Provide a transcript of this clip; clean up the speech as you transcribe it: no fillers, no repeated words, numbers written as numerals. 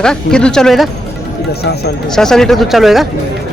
का किती दूध चालू आहे का? 6-6 लिटर दूध चालू आहे का?